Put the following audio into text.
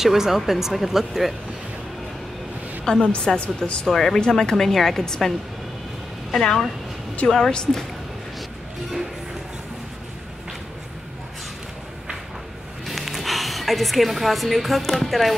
It was open so I could look through it. I'm obsessed with this store. Every time I come in here, I could spend an hour, 2 hours. I just came across a new cookbook that I